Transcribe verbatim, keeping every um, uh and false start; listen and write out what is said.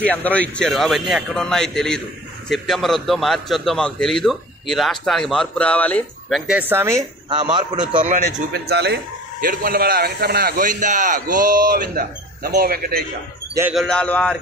ఎందరో ఇచ్చారు. అవన్నీ ఎక్కడున్నాయో తెలియదు. సెప్టెంబర్ వద్దో మార్చి వద్దో మాకు తెలియదు. ఈ రాష్ట్రానికి మార్పు రావాలి. వెంకటేశ్వర స్వామి ఆ మార్పును త్వరలోనే చూపించాలి. ఏడుకొండలవాడ వెంకటరమణ గోవిందా గోవింద, నమో వెంకటేశ, జయ గరుడాల్వార్.